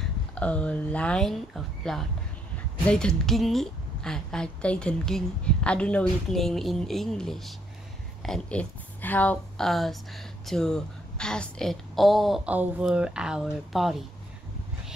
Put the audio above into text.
A line of blood. Dây thần kinh ý. À, dây thần kinh. I don't know its name in English. And it helps us to pass it all over our body.